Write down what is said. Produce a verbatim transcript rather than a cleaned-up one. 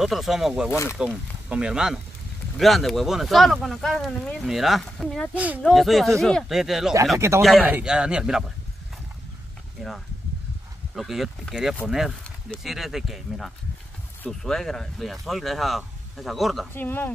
Nosotros somos huevones con, con mi hermano. Grandes huevones somos. Solo con la cara de mí. Mira. Mira, tiene lodo ya estoy, todavía. Estoy, estoy, tiene lodo. Mira, Ya, que estamos ya, ya, ya, Daniel, mira pues. Mira, lo que yo te quería poner, decir es de que, mira, tu suegra, doña Zoila, esa, esa gorda. Simón.